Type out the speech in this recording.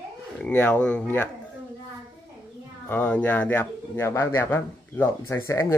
Nghèo nhà. Nhà đẹp, nhà bác đẹp lắm, rộng sạch sẽ.